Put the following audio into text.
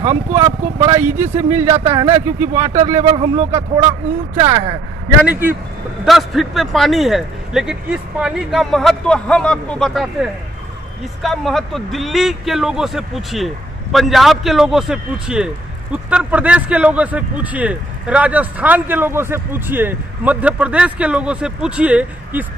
हमको आपको बड़ा इजी से मिल जाता है ना, क्योंकि वाटर लेवल हम लोग का थोड़ा ऊंचा है, यानी कि 10 फीट पे पानी है। लेकिन इस पानी का महत्व हम आपको बताते हैं। इसका महत्व दिल्ली के लोगों से पूछिए, पंजाब के लोगों से पूछिए, उत्तर प्रदेश के लोगों से पूछिए, राजस्थान के लोगों से पूछिए, मध्य प्रदेश के लोगों से पूछिए कि इस।